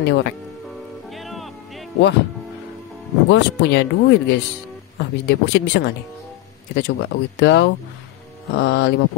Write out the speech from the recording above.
New reg. Wah, gue harus punya duit guys. Ah, bisa deposit bisa nggak nih? Kita coba withdraw 50.